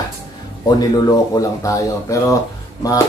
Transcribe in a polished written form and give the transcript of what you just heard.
O niloloko lang tayo. Pero mga